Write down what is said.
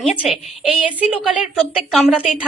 জানিয়েছে, এই এসি লোকালের প্রত্যেক কামরাতেই।